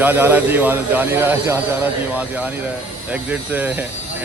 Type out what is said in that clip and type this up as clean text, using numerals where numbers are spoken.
जहाँ जाना चाहिए वहाँ से जा नहीं रहा है, जहाँ जाना चाहिए वहाँ से आ नहीं रहा है। एग्जिट से।